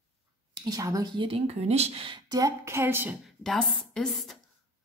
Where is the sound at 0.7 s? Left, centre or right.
Right.